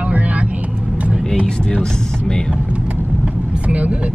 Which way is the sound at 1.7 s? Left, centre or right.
Left.